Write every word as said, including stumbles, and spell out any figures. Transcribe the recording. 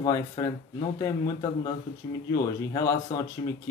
Vai enfrentar, não tem muitas mudanças no time de hoje. Em relação ao time que